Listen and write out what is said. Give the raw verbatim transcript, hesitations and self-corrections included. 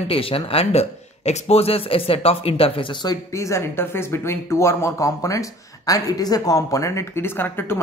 And exposes a set of interfaces. So it is an interface between two or more components, and it is a component. It, it is connected to